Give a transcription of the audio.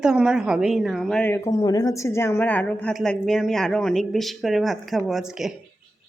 তো আমার হবেই না, আমার এরকম মনে হচ্ছে যে আমার আরও ভাত লাগবে, আমি আরও অনেক বেশি করে ভাত খাবো আজকে।